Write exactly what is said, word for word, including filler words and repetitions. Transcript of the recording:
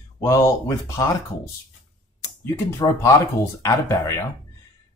Well, with particles, you can throw particles at a barrier.